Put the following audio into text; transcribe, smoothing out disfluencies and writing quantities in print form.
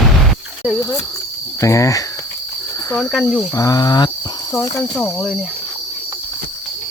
เดี๋ยวเฮ้ย เป็นไง ซ้อนกันอยู่ ปาด ซ้อนกันสองเลยเนี่ย